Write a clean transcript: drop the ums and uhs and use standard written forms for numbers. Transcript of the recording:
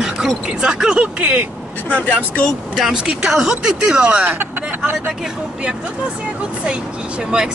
Kluky, za kluky! Teď mám dámský kalhoty, ty vole! Ne, ale tak jako, jak to vlastně jako cítíš, nebo jak